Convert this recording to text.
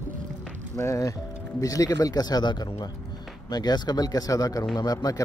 मैं बिजली के बिल कैसे अदा करूँगा, मैं गैस का बिल कैसे अदा करूँगा, मैं अपना।